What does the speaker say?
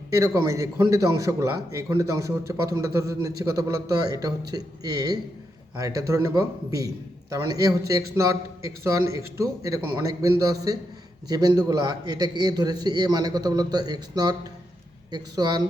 এরকম এই যে খণ্ডিত অংশগুলা, এই খণ্ডিত অংশ হচ্ছে প্রথমটা ধরে নিচ্ছি কত বলতো, এটা হচ্ছে এ আর এটা ধরে নেব বি। তার মানে এ হচ্ছে x naught, x one, x two, এরকম অনেক বিন্দু আছে। যে বিন্দুগুলা এটাকে এ ধরেছি, এ মানে কত বলতো, x not, x one.